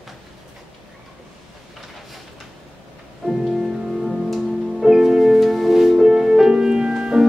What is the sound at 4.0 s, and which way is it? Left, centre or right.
Music, centre.